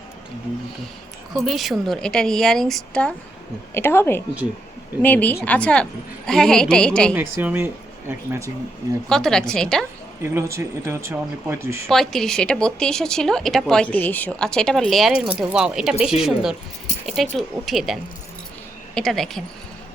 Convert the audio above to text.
দুলটা। খুবই সুন্দর। এটার ইয়াররিংসটা এটা হবে? জি। মেবি। আচ্ছা, হ্যাঁ, এটাই। ম্যাক্সিমামই এক ম্যাচিং। কত রাখছেন এটা? এগুলো হচ্ছে, এটা হচ্ছে অনলি 3500। 3500। এটা 3200 ছিল, এটা 3500। আচ্ছা, এটা আবার লেয়ারের মধ্যে। ওয়াও, এটা বেশি সুন্দর। এটা একটু উঠিয়ে দেন। এটা দেখেন।